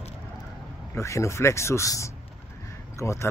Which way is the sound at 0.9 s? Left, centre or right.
Left.